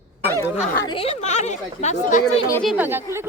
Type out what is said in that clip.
আরে মারে বাচ্চা বাচ্চা নিয়ে যাই বাগা খুলে।